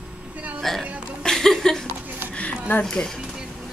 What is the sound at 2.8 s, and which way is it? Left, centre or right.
Speech, centre.